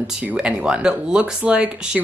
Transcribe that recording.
To anyone. It looks like she